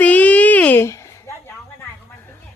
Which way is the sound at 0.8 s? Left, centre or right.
Left.